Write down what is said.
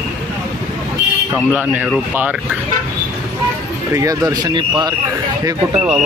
Kamala Nehru park, Priyadarshini park, हे कुठं आहे बाबा?